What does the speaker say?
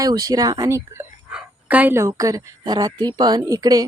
उशिरा आणि काय लवकर रात्री, पण इकडे.